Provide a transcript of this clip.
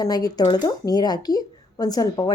ಚೆನ್ನಾಗಿ ತೊಳೆದು ನೀರು ಹಾಕಿ ಒಂದು ಸ್ವಲ್ಪ.